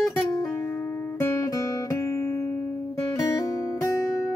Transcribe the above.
(no speech)